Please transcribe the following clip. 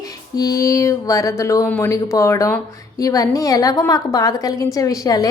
ఈ వరదలు, మునిగిపోవడం ఇవన్నీ ఎలాగో మాకు బాధ కలిగించే విషయాలే.